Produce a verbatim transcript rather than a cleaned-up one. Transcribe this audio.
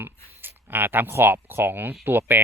ตามขอบของตัวแปลง